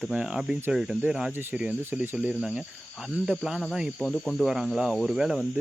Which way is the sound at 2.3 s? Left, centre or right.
Centre.